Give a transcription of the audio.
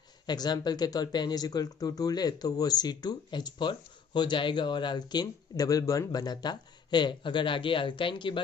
Example के तौर पे n is equal to 2 ले तो वो C2H4 हो जाएगा और alkene double bond बनाता है। अगर आगे अल्काइन की बात।